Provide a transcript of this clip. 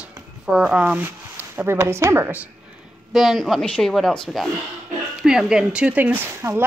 for everybody's hamburgers. Then let me show you what else we got. I'm getting two things.